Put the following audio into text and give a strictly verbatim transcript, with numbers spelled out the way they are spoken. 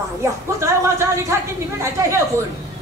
呀！我知影，我知影，你较紧入去内底歇睏。